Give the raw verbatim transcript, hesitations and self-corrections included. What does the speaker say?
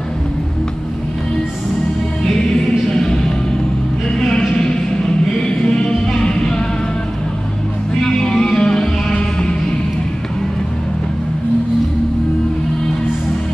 Ladies and gentlemen, the graduates of Grade twelve Family, P B L I C T.